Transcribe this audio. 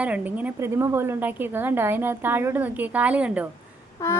ഇങ്ങനെ പ്രതിമ പോലെ ഉണ്ടാക്കിയൊക്കെ കണ്ടോ? അതിനകത്ത് താഴോട്ട് നോക്കിയേ, കാല് കണ്ടോ?